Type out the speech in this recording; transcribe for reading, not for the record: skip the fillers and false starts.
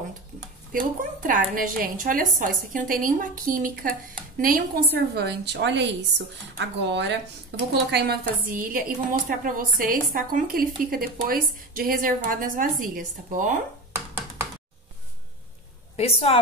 Pelo contrário, né, gente? Olha só, isso aqui não tem nenhuma química, nenhum conservante, olha isso. Agora, eu vou colocar em uma vasilha e vou mostrar pra vocês, tá? Como que ele fica depois de reservado nas vasilhas, tá bom? Pessoal,